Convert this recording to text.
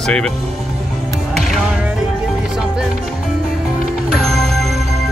Save it. Last one ready? Give me something. No.